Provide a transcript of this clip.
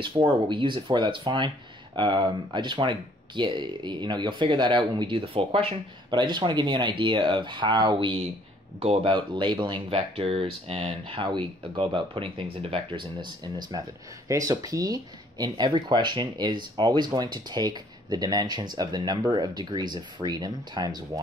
Is for, what we use it for, that's fine. I just want to get, you know, you'll figure that out when we do the full question, but I just want to give you an idea of how we go about labeling vectors and how we go about putting things into vectors in this method. Okay, so P in every question is always going to take the dimensions of the number of degrees of freedom times 1.